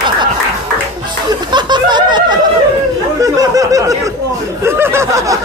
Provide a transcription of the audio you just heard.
Careful.